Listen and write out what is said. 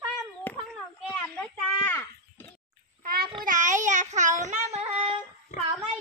ฟาร์มหมูของน้องแก้มด้วยจ้า ถ้าผู้ใดอยากเข้ามาเมืองเขามา